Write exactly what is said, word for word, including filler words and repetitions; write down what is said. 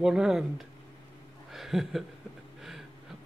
One hand.